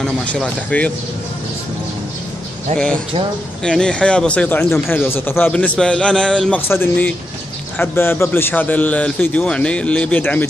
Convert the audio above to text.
ما شاء الله تحفيظ. يعني حياة بسيطة عندهم، حياة بسيطة. فبالنسبة أنا المقصد إني حاب ببلش هذا الفيديو، يعني اللي بيدعم.